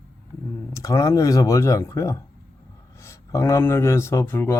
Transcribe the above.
강남역에서 멀지 않고요. 강남역에서 불과